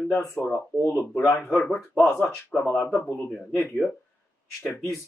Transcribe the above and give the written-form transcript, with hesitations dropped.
Sonra oğlu Brian Herbert bazı açıklamalarda bulunuyor. Ne diyor? İşte biz